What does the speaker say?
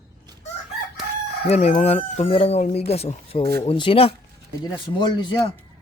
Yun, may mga tumira nga ulmigas oh. So, unsi na. Pwede na small ni siya.